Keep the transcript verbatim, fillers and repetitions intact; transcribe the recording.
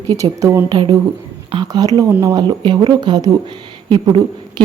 చెప్తూ ఉంటాడు. ఆ కారులో ఉన్న వాళ్ళు ఎవరో కాదు, ఇప్పుడు.